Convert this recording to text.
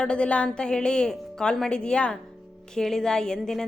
ಮಾತಾಡೋದಿಲ್ಲ ಅಂತ ಹೇಳಿ ಕಾಲ್ ಮಾಡಿದೀಯಾ? ಕೇಳಿದ ಎಂದಿನ.